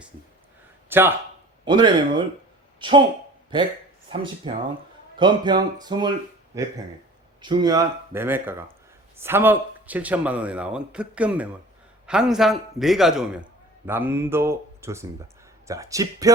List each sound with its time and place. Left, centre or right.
0.9 s a man's voice: centre